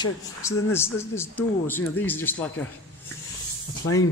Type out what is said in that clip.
So then there's doors, you know, these are just like a plain